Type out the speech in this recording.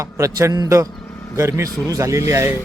प्रचंड गरमी सुरू झालेली आहे.